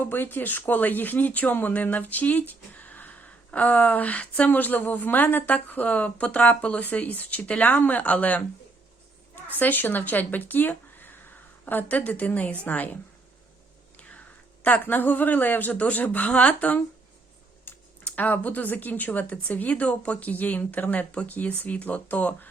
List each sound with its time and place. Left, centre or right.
0.0 s speech: left
14.6 s speech: left
17.7 s typing: left
18.0 s speech: left